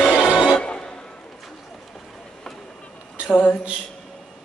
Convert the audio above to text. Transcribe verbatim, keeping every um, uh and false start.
Touch.